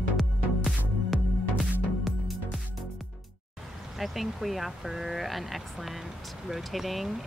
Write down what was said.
I think we offer an excellent rotating